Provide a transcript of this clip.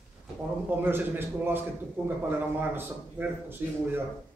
On myös esimerkiksi kun on laskettu, kuinka paljon on maailmassa verkkosivuja.